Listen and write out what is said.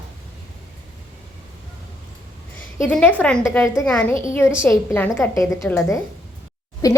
ഇതിന്റെ ഫ്രണ്ട് കഴുത്ത് ഞാൻ ഈ ഒരു ഷേപ്പിലാണ് കട്ട് ചെയ്തിട്ടുള്ളത്. പിന്നെ